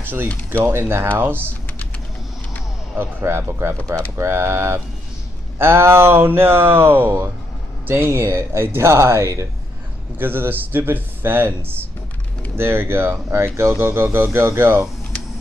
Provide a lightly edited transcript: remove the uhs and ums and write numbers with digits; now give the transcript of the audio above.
Actually go in the house. Oh crap, oh crap, oh crap, oh crap. Ow, no! Dang it, I died. Because of the stupid fence. There we go. Alright, go, go, go, go, go, go.